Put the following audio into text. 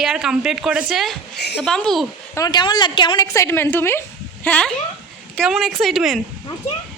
আর complete করেছে। তো পাম্পু, তোমার কেমন এক্সাইটমেন্ট তুমি? হ্যাঁ, কেমন এক্সাইটমেন্ট?